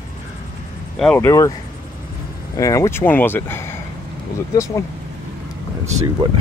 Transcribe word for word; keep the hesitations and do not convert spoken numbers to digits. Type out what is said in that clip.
That'll do her. And which one was it? Was it this one? Let's see what.